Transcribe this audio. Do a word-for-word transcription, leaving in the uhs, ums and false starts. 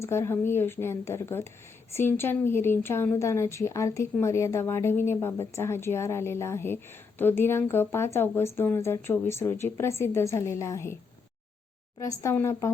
रोजगार हमी योजनेअंतर्गत सिंचन विहिरींच्या अनुदानाची आर्थिक मर्यादा वाढविण्याबाबतचा हा जी आर आलेला आहे. तो दिनांक पाच ऑगस्ट दोन हजार चोवीस रोजी प्रसिद्ध झालेला आहे. प्रस्तावना पाहू.